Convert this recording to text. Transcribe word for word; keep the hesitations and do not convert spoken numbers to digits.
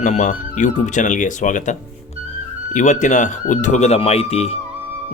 ನಮ್ಮ ಯೂಟ್ಯೂಬ್ ಚಾನಲ್ಗೆ ಸ್ವಾಗತ. ಇವತ್ತಿನ ಉದ್ಯೋಗದ ಮಾಹಿತಿ.